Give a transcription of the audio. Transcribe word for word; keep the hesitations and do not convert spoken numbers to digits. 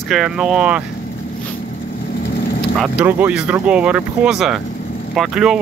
Но от друго, из другого рыбхоза по клеву.